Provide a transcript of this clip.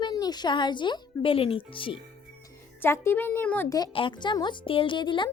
বেলনির সাহায্যে বেলে নিচ্ছি। চাকতি বেলনির মধ্যে 1 চামচ তেল দিয়ে দিলাম।